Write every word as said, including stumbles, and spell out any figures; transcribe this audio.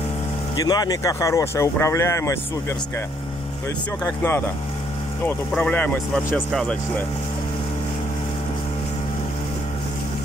Динамика хорошая, управляемость суперская. То есть все как надо. Ну вот, управляемость вообще сказочная.